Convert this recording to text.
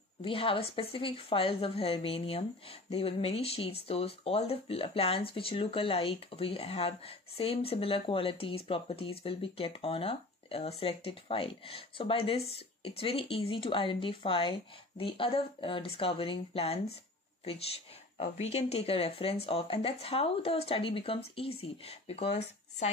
We have a specific files of herbarium. There were many sheets. Those all the plants which look alike, we have same similar qualities, properties will be kept on a selected file. So by this, it's very easy to identify the other discovering plants which we can take a reference of, and that's how the study becomes easy, because